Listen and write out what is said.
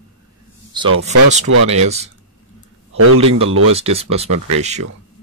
So first one is holding the lowest displacement ratio.